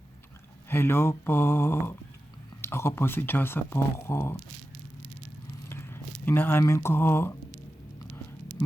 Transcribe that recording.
Hello po. Ako po si Dyosa Pockoh. Inaamin ko ho.